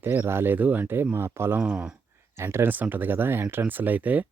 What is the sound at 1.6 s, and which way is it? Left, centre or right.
Speech, centre.